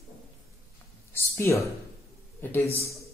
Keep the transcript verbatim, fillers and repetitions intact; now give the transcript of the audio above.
Spear, it is.